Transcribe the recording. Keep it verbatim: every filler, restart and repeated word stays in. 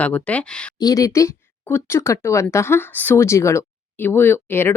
ಆಗುತ್ತೆ. ಈ ರೀತಿ ಕುಚ್ಚು ಕಟ್ಟುವಂತಹ ಸೂಜಿಗಳು ಇವು ಎರಡು.